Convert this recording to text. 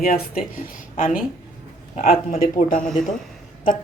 असते आणि आतमध्ये पोटामध्ये तो.